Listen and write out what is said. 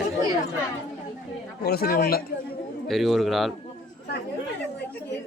பெரியோர்களால்.